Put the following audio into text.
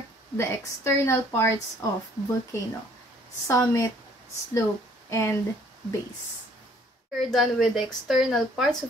The external parts of volcano: summit, slope, and base. We're done with the external parts of